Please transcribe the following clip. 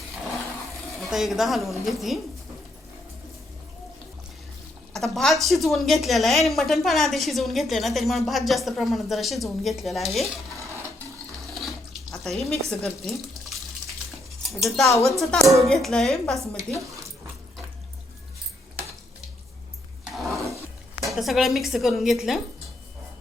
आता एकदा हलवून घेते. आता भात शिजवून घेतलेला आहे आणि मटण पण आधी शिजवून घेतले ना, त्याच्यामुळे भात जास्त प्रमाणात जरा शिजवून घेतलेला आहे. आता हे मिक्स करते. इथं दावतचा तांदूळ घेतला आहे बासमती. आता सगळं मिक्स करून घेतलं.